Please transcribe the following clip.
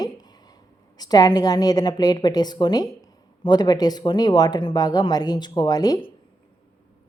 Stand కానీ ఏదైనా plate పెట్టేసుకొని మూత పెట్టేసుకొని వాటర్ని బాగా మరిగించుకోవాలి.